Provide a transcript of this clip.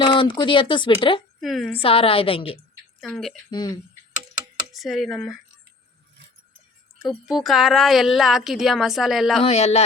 ಒಂದು ಕುದಿ ಹತ್ತಿಸ್ಬಿಟ್ರೆ ಸಾರು ಆಯ್ದಂಗೆ. ಹಂಗೆ. ಸರಿ ನಮ್ಮ ಉಪ್ಪು ಖಾರ ಎಲ್ಲ ಹಾಕಿದ್ಯಾ, ಮಸಾಲೆ ಎಲ್ಲ? ಹ್ಞೂ, ಎಲ್ಲ.